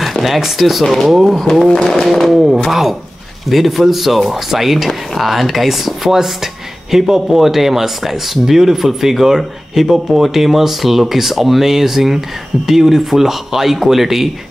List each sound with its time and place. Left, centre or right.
0.2 s speech: centre